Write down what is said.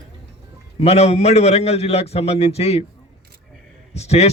మన ఉమ్మడి వరంగల్ జిల్లాకు సంబంధించి స్టేషన్.